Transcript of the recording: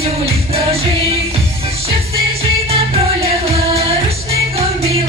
Літ прожить, щоб стежина пролягла рушником білим.